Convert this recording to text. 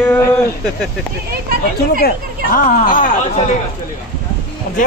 बच्चों लोग क्या? हाँ हाँ, चलेगा चलेगा।